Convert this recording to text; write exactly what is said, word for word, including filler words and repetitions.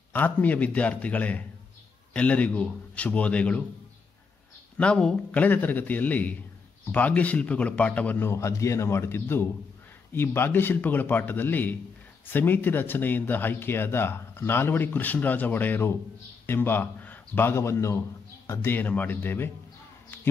ಆತ್ಮೀಯ ವಿದ್ಯಾರ್ಥಿಗಳೇ, ಎಲ್ಲರಿಗೂ ಶುಭೋದಯಗಳು. ನಾವು ಕಳೆದ ತರಗತಿಯಲ್ಲಿ ಭಾಗ್ಯಶಿಲ್ಪಗಳ ಪಾಠವನ್ನು ಅಧ್ಯಯನ ಮಾಡುತ್ತಿದ್ದು, ಈ ಭಾಗ್ಯಶಿಲ್ಪಗಳ ಪಾಠದಲ್ಲಿ ಸಮಿತಿ ರಚನೆಯಿಂದ ಆಯ್ಕೆಯಾದ ನಾಲ್ವಡಿ ಕೃಷ್ಣರಾಜ ಒಡೆಯರು ಎಂಬ ಭಾಗವನ್ನು ಅಧ್ಯಯನ ಮಾಡಿದ್ದೇವೆ.